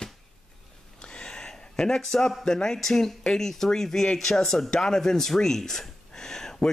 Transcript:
And next up, the 1983 VHS of Donovan's Reef, with